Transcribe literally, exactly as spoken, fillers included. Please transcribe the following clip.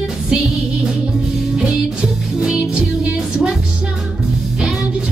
See, he took me to his workshop and he.